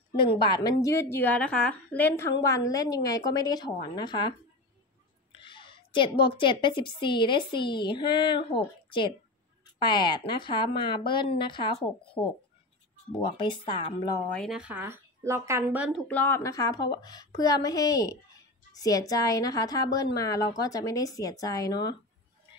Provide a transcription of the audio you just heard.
1 บาทมันยืดเยื้อนะคะ เล่นทั้งวันเล่นยังไงก็ไม่ได้ถอนนะคะ7บวก7เป็น14ได้4 5 6 7 8นะคะ มาเบิ้ลนะคะ66บวกไป300นะคะ เรากันเบิ้ลทุกรอบนะคะ เพราะเพื่อไม่ให้ เสียใจนะคะ ถ้าเบิ้ลมาเราก็จะไม่ได้เสียใจเนาะ